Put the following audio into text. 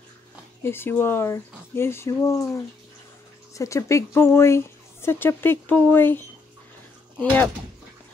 Yes, you are. Yes, you are. Such a big boy. Such a big boy. Yep.